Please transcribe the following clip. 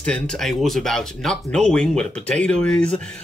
I was about not knowing what a potato is.